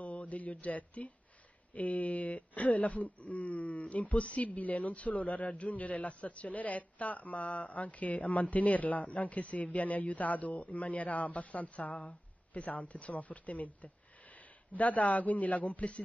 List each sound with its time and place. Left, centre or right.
0.0 s speech: left